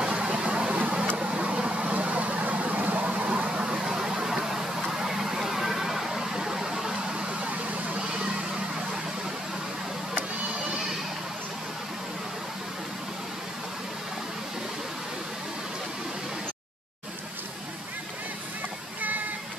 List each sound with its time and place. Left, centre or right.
0.0 s vehicle: right